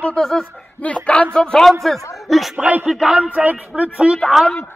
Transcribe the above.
Dass es nicht ganz umsonst ist. Ich spreche ganz explizit an.